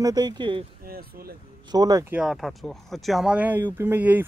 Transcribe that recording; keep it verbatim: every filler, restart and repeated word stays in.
तई की सोलह की। सोलह की आठ आठ सौ। अच्छा, हमारे यहाँ यूपी में यही।